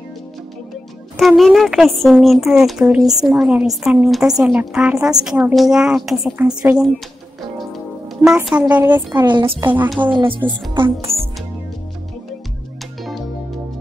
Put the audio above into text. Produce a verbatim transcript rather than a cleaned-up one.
También al crecimiento del turismo de avistamientos de leopardos, que obliga a que se construyan más albergues para el hospedaje de los visitantes.